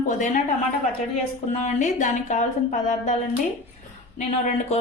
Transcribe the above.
పుదీనా టమాటా పచ్చడి చేసుకుందామండి. దానికి కావాల్సిన పదార్థాలండి, నేను 2